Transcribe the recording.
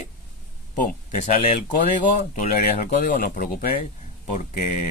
Pum, te sale el código, tú leerías el código, no os preocupéis, porque